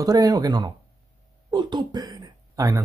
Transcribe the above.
Toreno che non ho. Molto bene. Ah,